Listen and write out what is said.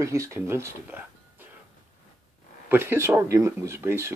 He's convinced of that. But his argument was basically